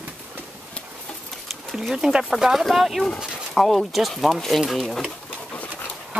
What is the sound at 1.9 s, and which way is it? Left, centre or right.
Speech, centre.